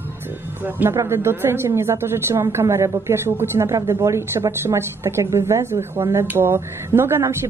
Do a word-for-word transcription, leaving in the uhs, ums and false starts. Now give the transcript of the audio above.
Naprawdę docencie mnie za to, że trzymam kamerę, bo pierwsze ukucie naprawdę boli i trzeba trzymać tak jakby węzły chłonne, bo noga nam się